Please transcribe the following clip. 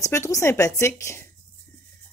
Petit peu trop sympathique.